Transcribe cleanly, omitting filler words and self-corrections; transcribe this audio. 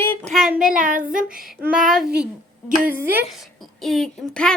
Pembe lazım. Mavi gözü pembe.